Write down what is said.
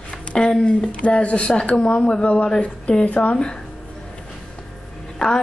And there's a second one with a lot of dirt on.